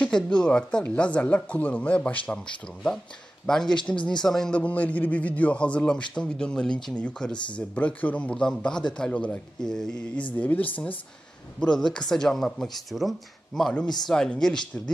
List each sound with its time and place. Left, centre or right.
0.0 s speech: centre
10.3 s speech: left
11.6 s speech: centre